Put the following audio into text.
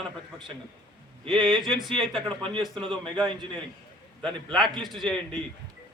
ప్రతిపక్షంగా ఏ ఏజెన్సీ అయితే అక్కడ పనిచేస్తున్నదో మెగా ఇంజనీరింగ్, దాన్ని బ్లాక్ లిస్ట్ చేయండి.